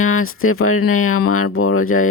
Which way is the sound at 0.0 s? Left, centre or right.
Left.